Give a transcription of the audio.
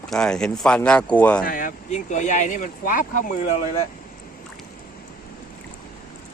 ใช่ เห็นฟันน่ากลัว ใช่ครับ ยิ่งตัวใหญ่นี่มันคว้าบเข้ามือเราเลยแหละ